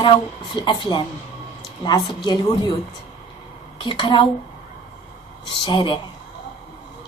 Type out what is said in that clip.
كيقراو في الأفلام، العصر ديال هوليود، كيقراو في الشارع.